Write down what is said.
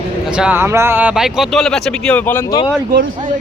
আচ্ছা, আমরা ভাই কত হলে বেচা বিক্রি হবে বলেন তো? গরু।